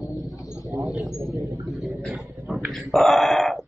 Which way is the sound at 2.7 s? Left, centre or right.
Centre.